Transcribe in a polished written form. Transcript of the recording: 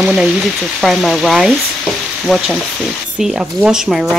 I'm gonna use it to fry my rice. Watch and see. See, I've washed my rice.